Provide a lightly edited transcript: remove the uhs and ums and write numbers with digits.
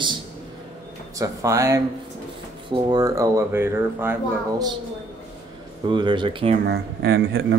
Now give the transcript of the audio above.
It's a 5-floor elevator, 5 levels. Ooh, there's a camera. And hit number.